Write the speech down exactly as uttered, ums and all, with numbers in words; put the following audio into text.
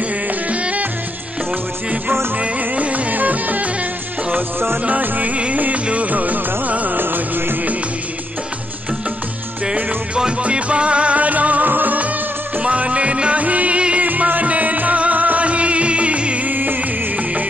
ମୋ ଜୀବନେ ହସ ନାହିଁ, ଲୁହ ନାହିଁ, ତେଣୁ ବଞ୍ଚିବାର ମାନେ ନାହିଁ, ମାନେ ନାହିଁ।